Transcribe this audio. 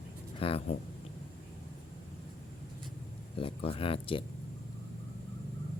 56 และก็ 57